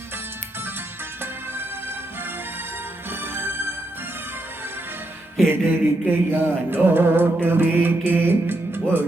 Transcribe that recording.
ಹೆದರಿಕೆಯ ನೋಟವೇಕೆ?